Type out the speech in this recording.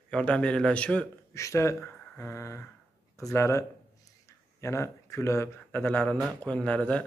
Yordam beringlar. Shu uchta qizlari yana kulib, dadalarini qo'yinlarida.